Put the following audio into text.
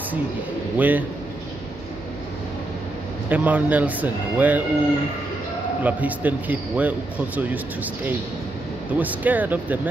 Where Mount Nelson, where lapha Eastern Cape, where uKhotso used to stay. They were scared of the man.